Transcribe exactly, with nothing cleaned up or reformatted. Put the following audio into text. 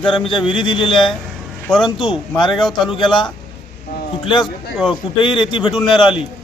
गरमीच्या विहिरी दिलेल्या आहे, परंतु मारेगाव तालुक्याला कुठल्याच अ, कुठेही रेती भेटून नाही राहिली.